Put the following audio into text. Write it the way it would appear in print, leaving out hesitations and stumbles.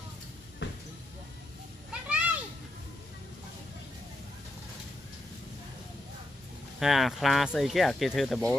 ហើយអាខ្លាស្អីគេអាគេធ្វើដបូល។